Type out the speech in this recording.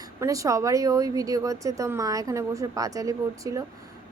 মানে সবারই ওই ভিডিও করছে। তো মা এখানে বসে পাঁচালি পড়ছিল।